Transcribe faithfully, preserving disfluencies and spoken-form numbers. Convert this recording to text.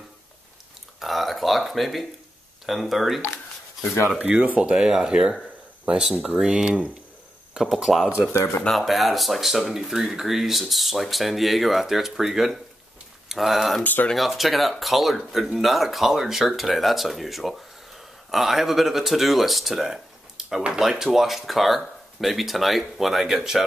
uh, o'clock, maybe? ten thirty. We've got a beautiful day out here. Nice and green. A couple clouds up there, but not bad. It's like seventy-three degrees. It's like San Diego out there. It's pretty good. Uh, I'm starting off, check it out, colored, not a collared shirt today. That's unusual. Uh, I have a bit of a to-do list today. I would like to wash the car, maybe tonight when I get Chad.